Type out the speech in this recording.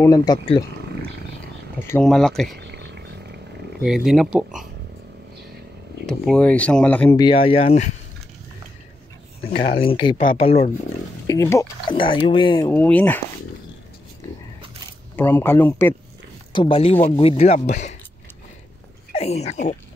Ng tatlo. Tatlong malaki. Pwede na po. Ito po ay isang malaking biyaya na. Nagaling kay Papa Lord. Sige po, tayo eh, uwi na. From Calumpit to Baliwag with love. Ay, nako.